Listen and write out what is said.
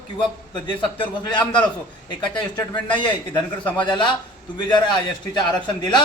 किंवा जे सत्तेवर बसलेले आमदार असो, एकाच्या स्टेटमेंट नाही आहे की धनगर समाजाला तुम्ही जर STचं आरक्षण दिला.